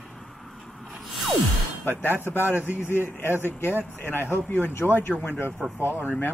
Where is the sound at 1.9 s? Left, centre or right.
Left.